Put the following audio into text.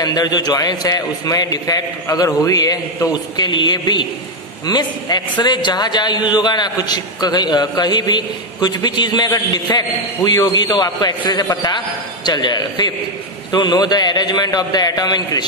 अंदर जो जॉइंट्स है उसमें डिफेक्ट अगर हुई है तो उसके लिए भी, means x ray जहाँ जहाँ यूज होगा ना, कुछ कहीं भी कुछ भी चीज में अगर डिफेक्ट हुई होगी तो आपको एक्सरे से पता चल जाएगा। Fifth, to know the arrangement of the atom in crystal.